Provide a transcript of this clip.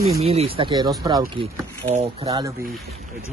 Milý z takej rozprávky o kráľovi.